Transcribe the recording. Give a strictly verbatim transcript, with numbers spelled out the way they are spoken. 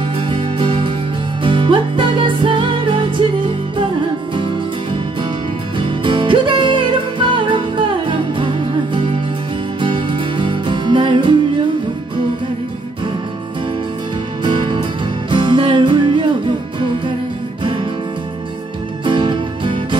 왔다가 사라지는 바람, 그대 이름 바람 바람 바람, 날 울려놓고 가는 바람, 날 울려놓고 가는 바람.